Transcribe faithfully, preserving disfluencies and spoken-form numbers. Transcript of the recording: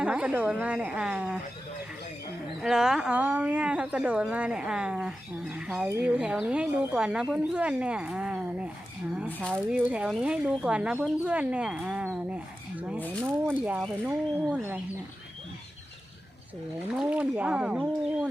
เขากระโดดมาเนี่ยอ่า เหรออ๋อเนี่ยเขากระโดดมาเนี่ยอ่า ถ่ายวิวแถวนี้ให้ดูก่อนนะเพื่อนๆเนี่ยอ่าเนี่ยถ่ายวิวแถวนี้ให้ดูก่อนนะเพื่อนๆเนี่ยอ่าเนี่ยสวยนู่นยาวไปนู่นอะไรเนี่ย สวยนู่นยาวไปนู่น